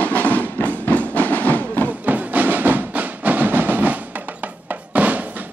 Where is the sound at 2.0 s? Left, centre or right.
Right.